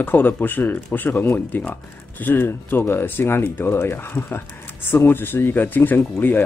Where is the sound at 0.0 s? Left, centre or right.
Left.